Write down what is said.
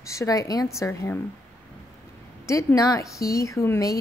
Should I answer him? Did not he who made